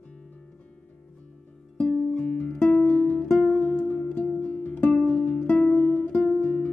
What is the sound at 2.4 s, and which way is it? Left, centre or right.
Music, left.